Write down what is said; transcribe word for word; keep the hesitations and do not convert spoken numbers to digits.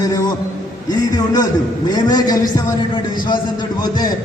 ఇది ఉండొద్దు. మేమే గెలుస్తామనేటువంటి విశ్వాసంతో పోతే.